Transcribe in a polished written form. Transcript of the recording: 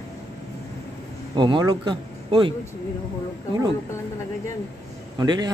Oh, mahulog ka. Uy. Uy, sige, hulog ka. Hulog. Hulog ka lang talaga dyan. Oh, dili.